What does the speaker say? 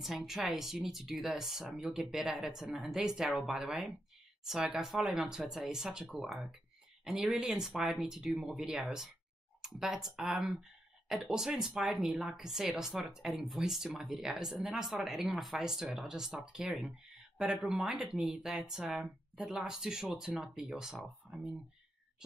Saying, Trace, you need to do this. You'll get better at it. And there's Daryl, by the way. So I go follow him on Twitter. He's such a cool oak. And he really inspired me to do more videos. But it also inspired me, like I said, I started adding voice to my videos, and then I started adding my face to it. I just stopped caring. But it reminded me that that life's too short to not be yourself. I mean,